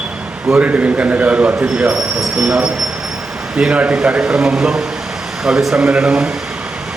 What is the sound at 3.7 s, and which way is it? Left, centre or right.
Speech, centre.